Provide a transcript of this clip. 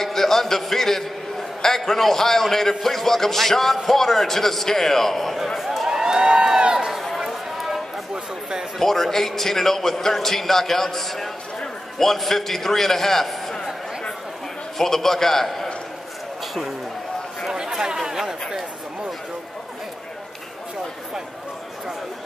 The undefeated Akron, Ohio native, please welcome Shawn Porter to the scale. Porter 18-0 with 13 knockouts, 153.5 for the Buckeye.